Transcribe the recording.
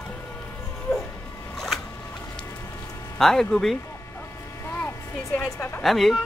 Hi, Gooby. Can you say hi to Papa? Emmy.